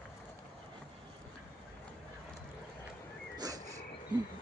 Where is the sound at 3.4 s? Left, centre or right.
Centre.